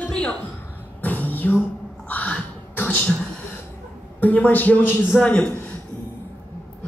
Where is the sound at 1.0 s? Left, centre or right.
Left.